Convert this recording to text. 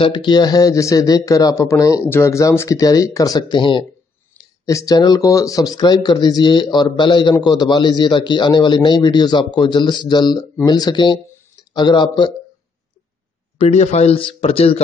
Set किया है, जिसे देखकर आप अपने जो एग्ज़ाम्स की तैयारी कर सकते हैं। इस चैनल को सब्सक्राइब कर दीजिए और बेल आइकन को दबा लीजिए ताकि आने वाली नई वीडियोस आपको जल्द से जल्द मिल सकें। अगर आप PDF files purchase